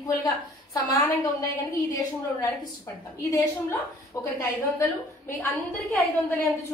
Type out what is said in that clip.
Equal గా సమానంగా ఉన్నాయి కనుక ఈ దేశంలో ఉండడానికి ఇష్టపడతాం. ఈ దేశంలో ఒకరికి 500, మీ అందరికీ 500 ఎంత?